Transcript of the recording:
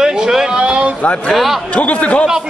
Schön, schön. Bleib drin. Druck auf den Kopf.